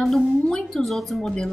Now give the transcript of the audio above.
Muitos outros modelos.